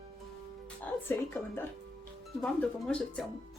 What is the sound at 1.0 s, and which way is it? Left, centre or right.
Speech, centre.